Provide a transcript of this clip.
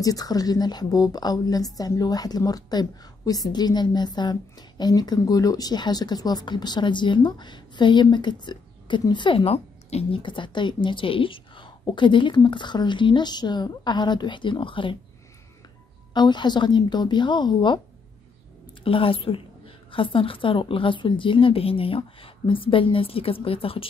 تخرج لنا الحبوب، او لا نستعملوا واحد المرطب ويسد لينا المسام. يعني كنقولوا شي حاجة كتوافق البشرة ديالنا فهي ما كتنفعنا، يعني كتعطي نتائج، وكذلك ما كتخرج ليناش أعراض وحدين اخرين. أول حاجة غادي نبداو بها هو الغسول. خاصنا نختاروا الغسول ديالنا بعناية. بالنسبة للناس اللي كتبغي تاخذ.